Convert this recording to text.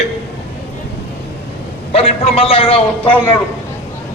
మరి ఇప్పుడు మళ్ళీ ఆయన వస్తా ఉన్నాడు.